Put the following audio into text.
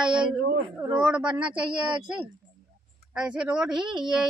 ये रोड बनना चाहिए, ऐसे ऐसे रोड ही ये।